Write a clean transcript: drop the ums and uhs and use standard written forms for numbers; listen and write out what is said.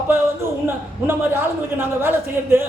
அப்போ வந்து உன்ன மாதிரி ஆளுங்களுக்கு நாங்கள் வேலை செய்யறது.